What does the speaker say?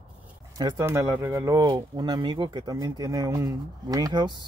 Esta me la regaló un amigo que también tiene un greenhouse.